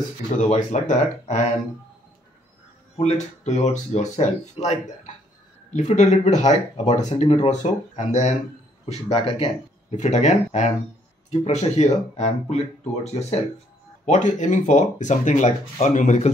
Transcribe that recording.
Into the vise like that and pull it towards yourself like that. Lift it a little bit high, about a centimeter or so, and then push it back again. Lift it again and give pressure here and pull it towards yourself. What you're aiming for is something like a numerical